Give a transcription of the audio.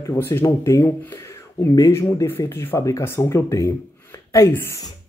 Que vocês não tenham o mesmo defeito de fabricação que eu tenho. É isso.